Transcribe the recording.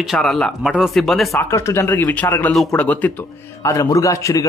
ವಿಚಾರ ಅಲ್ಲ. ಮಠದ ಸಿಬ್ಬಂದಿ ಸಾಕಷ್ಟು ಜನರಿಗೆ ವಿಚಾರಗಳೆಲ್ಲವೂ ಕೂಡ ಗೊತ್ತಿತ್ತು. ಆದ್ರೆ ಮುರುಘಾ ಶ್ರೀಗಳು.